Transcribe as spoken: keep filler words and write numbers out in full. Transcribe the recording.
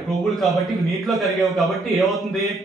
కొవ్వులు కాబట్టి నీటిలో కరిగేవి కాబట్టి ఏమవుతుంది?